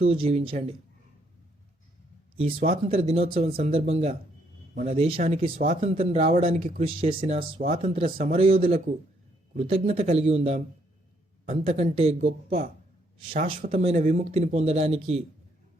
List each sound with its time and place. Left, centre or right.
0.0 s speech: right
2.4 s speech: right
8.4 s speech: right
11.6 s speech: right